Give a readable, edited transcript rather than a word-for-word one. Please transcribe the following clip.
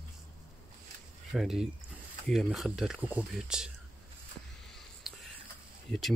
هذه هي مخدة الكوكوبيت. يتم.